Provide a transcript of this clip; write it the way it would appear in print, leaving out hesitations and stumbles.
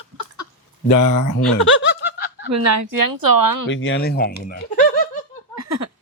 อย่าห่วย คุณนายเสียงสอง ไปเฮียในห้องคุณนะ